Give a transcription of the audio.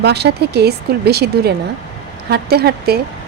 বাসা থেকে স্কুল বেশি দূরে না, হাঁটতে হাঁটতে।